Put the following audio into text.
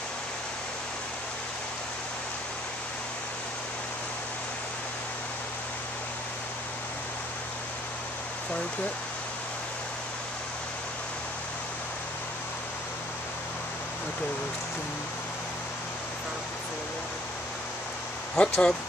Fire pit. Outdoor thing. Fire pit full of water. Hot tub.